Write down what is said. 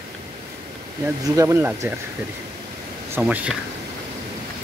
यहाँ जुका पनि लाग्छ यार, फेरि समस्या।